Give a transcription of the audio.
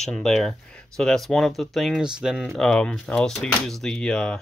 There. So that's one of the things. Then I also use the